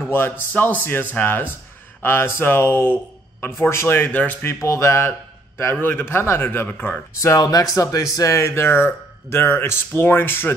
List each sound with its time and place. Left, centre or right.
0.5 s speech: left
4.5 s speech: left
7.2 s speech: left